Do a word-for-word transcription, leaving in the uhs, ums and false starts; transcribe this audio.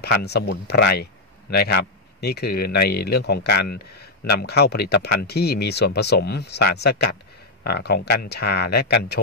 ภัณฑ์สมุนไพรนะครับนี่คือในเรื่องของการนำเข้าผลิตภัณฑ์ที่มีส่วนผสมสารสกัด ของกัญชาและกัญชง